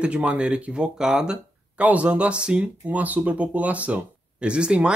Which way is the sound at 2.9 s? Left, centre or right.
Right.